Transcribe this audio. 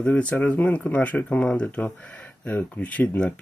Дивитися розминку нашої команди, то включіть на.